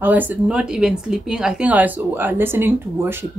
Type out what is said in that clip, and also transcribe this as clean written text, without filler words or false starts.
I was not even sleeping. I think I was listening to worship.